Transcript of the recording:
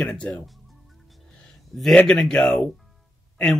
Gonna do? They're gonna go and